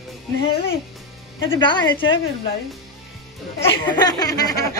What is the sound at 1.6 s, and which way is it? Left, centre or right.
Speech, centre.